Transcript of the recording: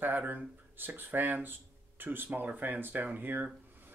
Pattern, 6 fans, 2 smaller fans down here.